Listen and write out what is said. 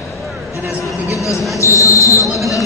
And as we begin those matches on 10-11.